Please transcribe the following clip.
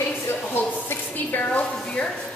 It holds 60 barrels of beer.